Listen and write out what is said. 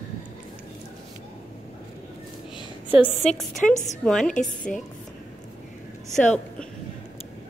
So 6 times 1 is 6. So